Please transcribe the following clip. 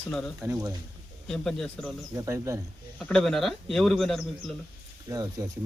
చేస్తున్నారు? పనికి పోయాను. ఏం పని చేస్తారు వాళ్ళు? ఇదే పైప్ లైన్. అక్కడే పోయినారా? ఏ ఊరికి పోయినారు మీ పిల్లలు? ఇక్కడ.